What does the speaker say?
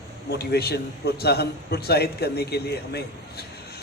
Motivation, प्रोत्साहित करने के लिए हमें।